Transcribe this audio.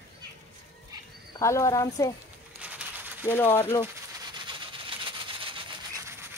खा लो आराम से, ये लो और लो।